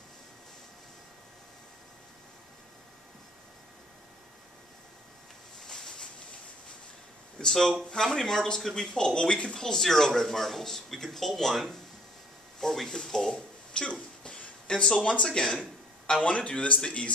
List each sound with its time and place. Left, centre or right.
5.7 s a sound: centre
7.3 s speech: centre
16.3 s speech: left